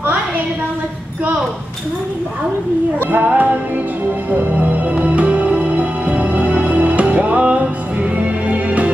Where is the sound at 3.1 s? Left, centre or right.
Right.